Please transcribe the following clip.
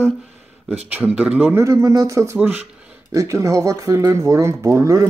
այս չնդրլոները մնացած, որ եկել հավաքվել են, որոնք բոլորը։